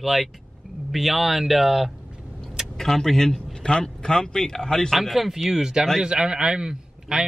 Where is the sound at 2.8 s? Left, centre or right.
Centre.